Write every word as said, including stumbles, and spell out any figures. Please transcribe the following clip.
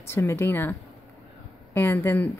to Medina. And then